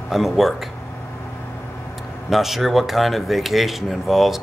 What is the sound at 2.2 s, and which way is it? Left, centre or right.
Speech, centre.